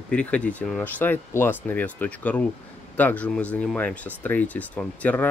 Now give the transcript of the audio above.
Переходите на наш сайт plastnaves.ru. Также мы занимаемся строительством террас.